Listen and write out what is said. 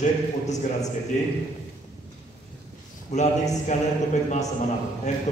30 gradusga teng. Bularning skalyar ko'paytmasi mana bu. F.